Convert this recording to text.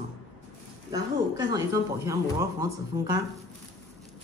然后盖上一张保鲜膜，防止风干。